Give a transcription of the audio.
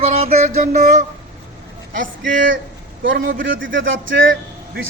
আদায়ের জন্য আজকে কর্মবিরতিতে যাচ্ছে।